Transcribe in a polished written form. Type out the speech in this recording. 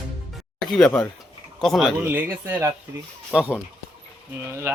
কি ব্যাপার, কখন আগুন লাগলো? লেগেছে রাত্রি। কখন?